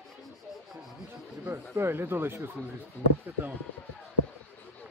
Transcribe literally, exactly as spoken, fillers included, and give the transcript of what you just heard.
Bu şekilde böyle, böyle dolaşıyorsunuz üstünde işte, tamam.